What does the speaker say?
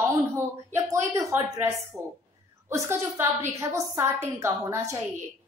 Gown हो या कोई भी हॉट ड्रेस हो, उसका जो फैब्रिक है वो साटिन का होना चाहिए।